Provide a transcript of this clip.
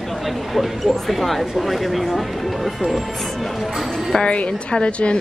What's the vibe? What am I giving you off? What are the thoughts? Very intelligent.